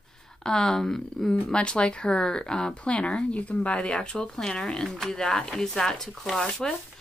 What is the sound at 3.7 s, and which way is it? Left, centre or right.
Speech, centre.